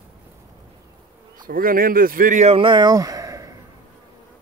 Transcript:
So we're going to end this video now.